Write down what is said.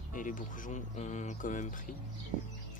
Et les bourgeons ont quand même pris.